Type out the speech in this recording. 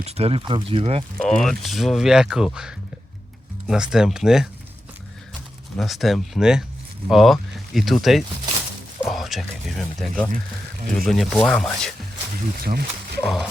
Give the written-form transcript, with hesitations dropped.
Cztery prawdziwe. O człowieku. Następny. Następny. O, i tutaj. O, czekaj, weźmiemy tego, żeby go nie połamać. Wrzucam. O.